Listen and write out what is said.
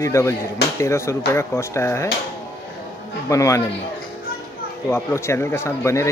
300 में 1300 रुपये का कॉस्ट आया है बनवाने में। तो आप लोग चैनल के साथ बने रहिए।